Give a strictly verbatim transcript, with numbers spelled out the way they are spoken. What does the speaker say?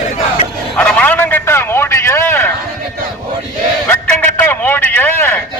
அட மானங்கெட்ட மோடியே, வெக்கங்கெட்ட மோடியே.